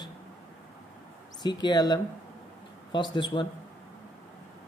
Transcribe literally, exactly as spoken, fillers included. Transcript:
C K L M, first this one.